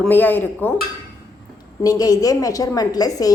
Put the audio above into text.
அருமையாக இருக்கும். நீங்கள் இதே மெஷர்மெண்ட்டில்.